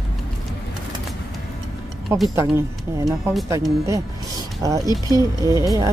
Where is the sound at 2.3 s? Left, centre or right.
Centre.